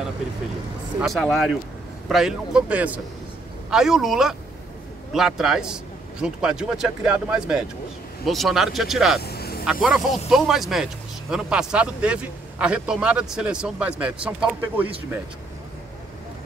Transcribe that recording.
Na periferia. O salário para ele não compensa. Aí o Lula, lá atrás, junto com a Dilma, tinha criado Mais Médicos. Bolsonaro tinha tirado. Agora voltou Mais Médicos. Ano passado teve a retomada de seleção do Mais Médicos. São Paulo pegou isso de médico.